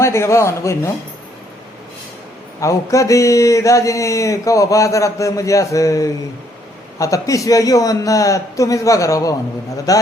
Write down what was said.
माहिती का भावानं बहिण, अहो कधी दाजीने कवा बाजारात म्हणजे असं आता पिशव्या घेऊन तुम्हीच बघा राव भावानं बहीण आता.